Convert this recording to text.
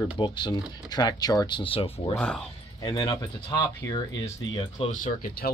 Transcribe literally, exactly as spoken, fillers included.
Books and track charts and so forth. Wow. And then up at the top here is the uh, closed circuit television.